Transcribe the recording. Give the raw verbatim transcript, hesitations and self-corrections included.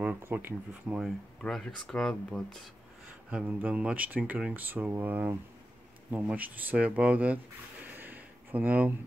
Overclocking with my graphics card, but haven't done much tinkering, so uh, not much to say about that for now.